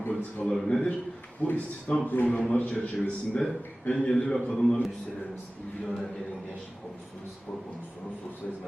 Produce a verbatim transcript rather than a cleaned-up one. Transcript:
Politikaları nedir? Bu istihdam programları çerçevesinde engelli ve kadınların Meclis üyelerimiz ilgili önergenin Gençlik Komisyonu, Spor Komisyonu, Sosyal Hizmetler.